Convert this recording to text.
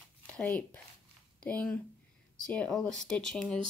type thing. See, all the stitching is